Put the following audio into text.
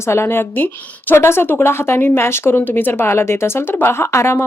असाल आणि अगदी छोटासा तुकडा हाताने मॅश करून तुम्ही जर बाळाला देत असाल तर बाळ हा आरामामध्ये.